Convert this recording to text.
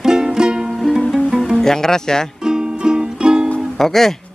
Yang keras ya. Oke.